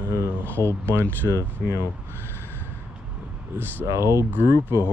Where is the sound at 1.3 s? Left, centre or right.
Right.